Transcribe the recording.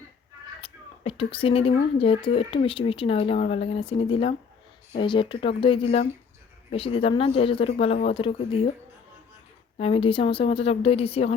একটু চিনি দিব, যেহেতু একটু মিষ্টি মিষ্টি না হলে আমার ভালো লাগে না। চিনি দিলাম, এই যে একটু টক দই দিলাম, বেশি দিতাম না, যে যতটুকু ভালো অতটুকু দিও। আমি 2 চামচের মতো টক দই দিছি। এখন।